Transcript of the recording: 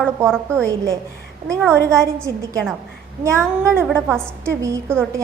അവൾ പുറത്തു പോയില്ലേ? നിങ്ങളൊരു കാര്യം ചിന്തിക്കണം. ഞങ്ങളിവിടെ ഫസ്റ്റ് വീക്ക് തൊട്ട്.